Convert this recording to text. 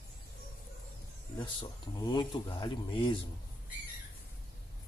Olha só, muito galho mesmo.